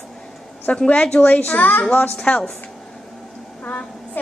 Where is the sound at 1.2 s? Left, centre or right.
Left.